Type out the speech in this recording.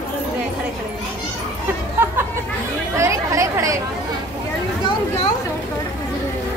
खड़े खड़े, अरे खड़े खड़े। जाओ जाओ।